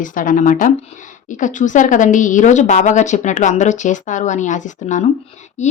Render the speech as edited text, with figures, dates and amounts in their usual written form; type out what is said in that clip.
ఇస్తాడనమాట. ఇక చూశారు కదండి, ఈరోజు బాబాగారు చెప్పినట్లు అందరూ చేస్తారు అని ఆశిస్తున్నాను. ఈ